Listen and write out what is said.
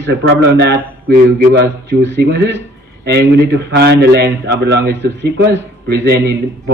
It's a problem that will give us two sequences, and we need to find the length of the longest subsequence present in